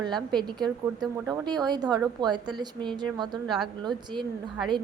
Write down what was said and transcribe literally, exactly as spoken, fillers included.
করলাম। পেডিকিওর করতে মোটামুটি ওই ধরো পঁয়তাল্লিশ মিনিটের মতন লাগলো, যে হারে।